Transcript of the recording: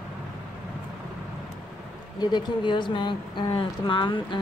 ये देखें व्यूअर्स, मैं तमाम।